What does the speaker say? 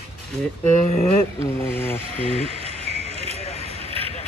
Terima kasih.